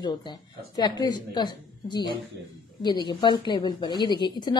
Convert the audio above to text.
होते हैं फैक्ट्री का जी। ये देखिए बल्क लेवल पर है, ये देखिए इतना।